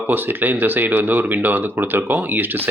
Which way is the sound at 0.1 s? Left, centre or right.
Right.